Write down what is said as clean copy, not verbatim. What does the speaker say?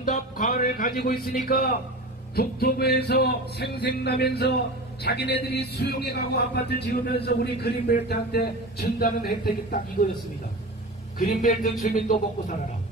정답과를 가지고 있으니까 국토부에서 생색나면서 자기네들이 수용해가고 아파트 지으면서 우리 그린벨트한테 준다는 혜택이 딱 이거였습니다. 그린벨트 주민도 먹고 살아라.